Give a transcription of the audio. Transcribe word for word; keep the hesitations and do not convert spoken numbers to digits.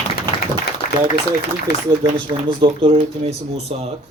Belgesel Film Festivali danışmanımız Doktor Öğretim Üyesi Musa Ak.